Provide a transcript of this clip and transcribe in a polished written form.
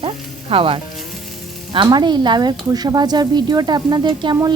খাওয়ার। আমার এই লাউয়ের খোসা ভাজার ভিডিওটা আপনাদের কেমন?